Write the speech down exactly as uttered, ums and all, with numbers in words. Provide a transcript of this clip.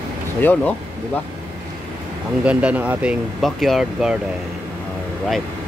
So yun, no? Di ba? Ang ganda ng ating backyard garden. Alright.